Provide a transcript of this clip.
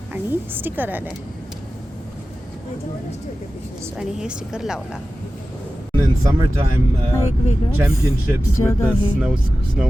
आणि स्टिकर आलं आहे आणि हे स्टिकर लावला. In summertime हा एक वेगळाच जग championships with the आहे. snow.